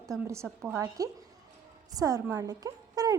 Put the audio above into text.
ಕೊತ್ತಂಬರಿ ಸೊಪ್ಪು ಹಾಕಿ ಸರ್ವ್ ಮಾಡಲಿಕ್ಕೆ ರೆಡಿ.